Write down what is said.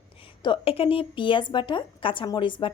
তো এখানে পেঁয়াজ বাটা, কাঁচামরিচ বাটা।